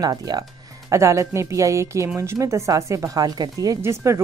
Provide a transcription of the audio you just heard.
बना दिया। अदालत ने PIA के मुंजमद असासे बहाल कर दिए, जिस पर।